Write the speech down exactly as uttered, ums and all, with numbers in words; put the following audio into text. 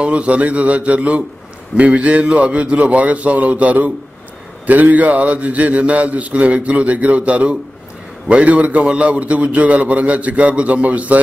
సన్నిహిత సహచరులు మీ విజయంలో అభివృద్ధిలో భాగస్వాములు అవుతారు. తెలివిగా ఆలోచించి నిర్ణయాలు తీసుకునే వ్యక్తులు దగ్గరవుతారు. వైరి వర్గం వల్ల వృత్తి ఉద్యోగాల పరంగా చికాకులు సంభవిస్తాయి.